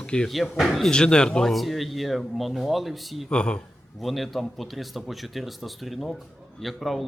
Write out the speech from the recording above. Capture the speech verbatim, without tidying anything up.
Є повністю Інженерного. Інформація, є мануали всі. Ага. Вони там по триста, по чотириста сторінок. Як правило,